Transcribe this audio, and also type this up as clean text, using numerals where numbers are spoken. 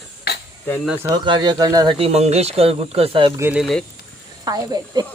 त्यांना सहकार्य करण्यासाठी मंगेश करगुटकर साहेब गेलेले. साहेब आहेत ते.